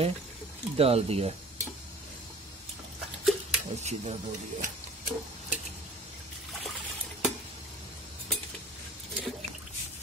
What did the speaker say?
डाल दिया, अच्छी तरह धो दिया।